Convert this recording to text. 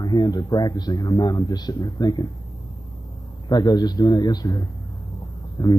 My hands are practicing, and I'm not. I'm just sitting there thinking. In fact, I was just doing that yesterday. I mean,